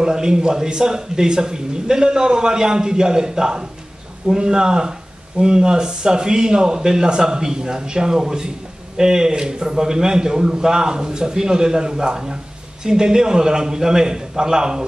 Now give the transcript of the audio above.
La lingua dei Safini nelle loro varianti dialettali. Un Safino della Sabina, diciamo così, e probabilmente un Lucano, un Safino della Lucania, si intendevano tranquillamente, parlavano